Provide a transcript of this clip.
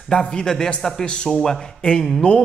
da vida desta pessoa, em nome